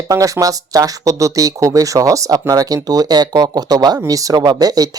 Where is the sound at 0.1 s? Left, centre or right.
Right.